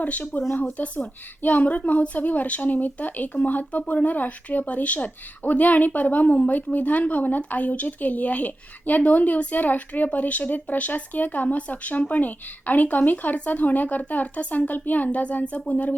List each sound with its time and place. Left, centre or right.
0.0 s a woman's voice: left